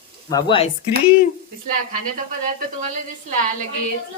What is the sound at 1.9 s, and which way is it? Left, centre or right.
A woman's voice, right.